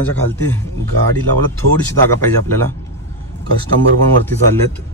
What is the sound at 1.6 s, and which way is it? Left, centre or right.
Speech, right.